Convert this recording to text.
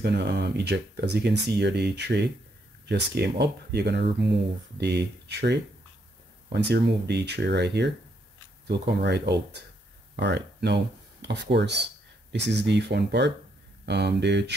Gonna eject. As you can see here, the tray just came up. You're gonna remove the tray. Once you remove the tray right here, it will come right out. All right, now of course this is the fun part. The